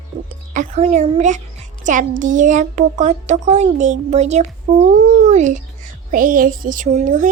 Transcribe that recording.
এখন আমরা চাপ দিয়ে রাখবো কতক্ষণ, দেখবো যে ফুল হয়ে গেছে, সুন্দর হয়ে।